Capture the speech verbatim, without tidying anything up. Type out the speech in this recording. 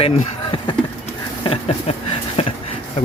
Ten.